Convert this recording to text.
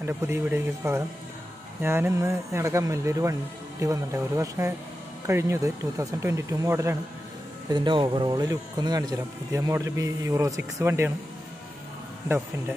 എന്റെ പുതിയ വീഡിയോയ്ക്ക് സ്വാഗതം. ഞാനിന്ന് ഞങ്ങളുടെ കമ്പനിയിലൊരു വണ്ടി വന്നിട്ടുണ്ട്. ഒരു വർഷം കഴിഞ്ഞത് 2022 മോഡലാണ്. ഇതിന്റെ ഓവറോൾ ലുക്ക് ഒന്ന് കാണിച്ചു തരാം. പുതിയ മോഡൽ യൂറോ 6 വണ്ടിയാണ്, ഡഫിന്റെ.